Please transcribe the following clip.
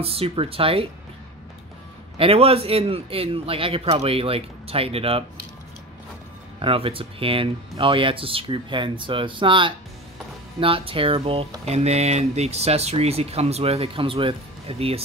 Super tight. And it was in like, I could probably like tighten it up. I don't know if it's a pin. Oh yeah, it's a screw pin, so it's not terrible. And then the accessories it comes with the